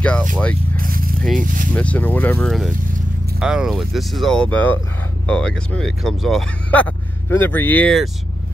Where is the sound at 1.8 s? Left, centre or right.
Centre.